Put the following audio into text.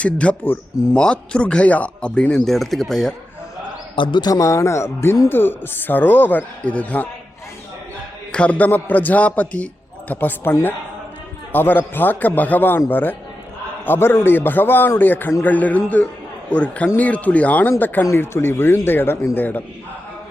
சித்தப்பூர் மாத்ருகயா அப்படின்னு இந்த இடத்துக்கு பெயர். அற்புதமான பிந்து சரோவர் இதுதான். கர்தம பிரஜாபதி தபஸ் பண்ண, அவரை பார்க்க பகவான் வர, அவருடைய பகவானுடைய கண்களிலிருந்து ஒரு கண்ணீர் துளி, ஆனந்த கண்ணீர் துளி விழுந்த இடம் இந்த இடம்.